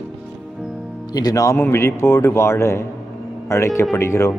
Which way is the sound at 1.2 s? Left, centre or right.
Left.